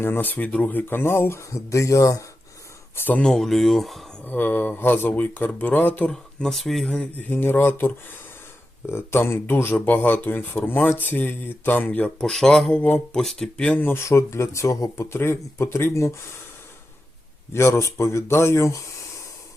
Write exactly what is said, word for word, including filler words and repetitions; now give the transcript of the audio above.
На свій другий канал, де я встановлюю е, газовий карбюратор на свій ген- генератор. Е, Там дуже багато інформації, там я пошагово, постепенно, що для цього потри- потрібно, я розповідаю.